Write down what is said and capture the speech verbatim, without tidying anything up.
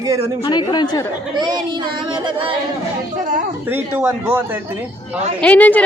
ಅಣ್ಣ, ಈ ಕಡೆ ಒಂಚೂರು. Three to one go ಅಂತ ಹೇಳ್ತೀನಿ. ಏ, ಇನ್ನೊಂಚೂರು.